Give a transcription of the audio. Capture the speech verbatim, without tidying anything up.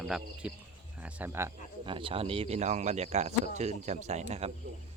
ำหรับคลิปอ่าใส่บาตรอ่าเช้านี้พี่น้องบรรยากาศสดชื่นแจ่มใสนะครับ